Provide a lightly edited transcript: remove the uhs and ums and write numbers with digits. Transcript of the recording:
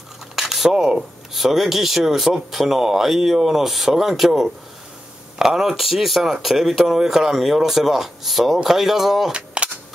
そう、狙撃手ウソップの愛用の双眼鏡。あの小さなテレビ塔の上から見下ろせば爽快だぞ。